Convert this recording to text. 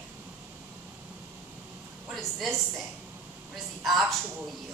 What is this thing? What is the actual yield?